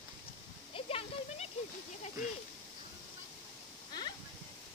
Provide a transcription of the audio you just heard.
ये जंगल में नहीं खेल दीजिएगा जी। हाँ?